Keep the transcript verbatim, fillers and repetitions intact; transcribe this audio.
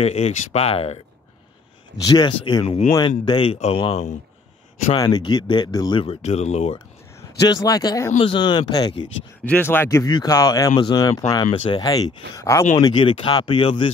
Expired just in one day alone, trying to get that delivered to the Lord. Just like an Amazon package. Just like if you call Amazon Prime and say, hey, I want to get a copy of this.